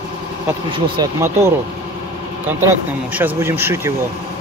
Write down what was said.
Подключился к мотору контрактному. Сейчас будем шить его.